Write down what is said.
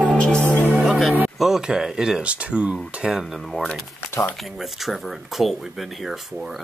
Okay. Okay, it is 2:10 in the morning. Talking with Trevor and Colt. We've been here for